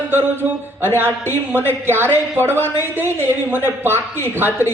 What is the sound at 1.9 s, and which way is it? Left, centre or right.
Speech, right.